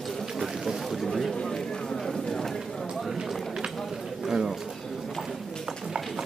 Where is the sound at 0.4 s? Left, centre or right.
Centre.